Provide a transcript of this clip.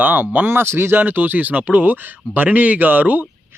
మొన్న శ్రీజాని తోసేసినప్పుడు భరణి గారు